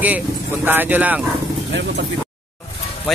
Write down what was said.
Puntahan nyo lang.